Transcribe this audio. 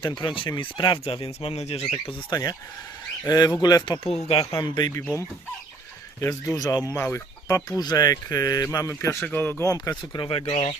Ten prąd się mi sprawdza, więc mam nadzieję, że tak pozostanie. W ogóle w papugach mamy baby boom. Jest dużo małych papużek. Mamy pierwszego gołąbka cukrowego.